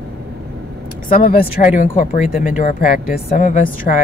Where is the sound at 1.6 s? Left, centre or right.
Left.